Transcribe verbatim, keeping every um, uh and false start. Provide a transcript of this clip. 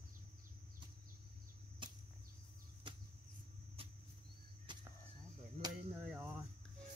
Sáu bảy mươi đến nơi rồi.